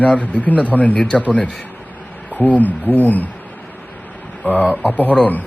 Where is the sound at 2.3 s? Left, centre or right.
Left.